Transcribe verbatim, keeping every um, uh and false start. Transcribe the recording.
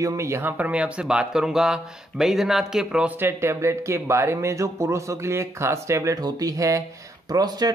में यहाँ पर मैं आपसे बात करूंगा बैद्यनाथ के प्रोस्टेट टैबलेट के बारे में, जो पुरुषों के लिए खास टैबलेट होती है। प्रोस्टेट।